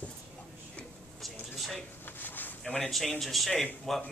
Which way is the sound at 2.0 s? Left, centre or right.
Left.